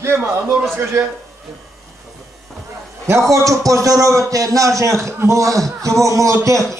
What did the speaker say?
Діма, а ну розкажи. Я хочу поздоровити наших молодих.